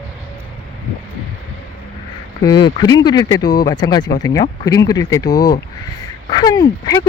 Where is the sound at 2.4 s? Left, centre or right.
Centre.